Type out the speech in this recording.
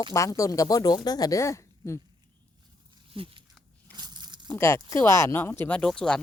บางต้นก็บ่ดกเด้อค่ะเด้อ มันก็คือว่าเนาะ มันสิมาดกซุอัน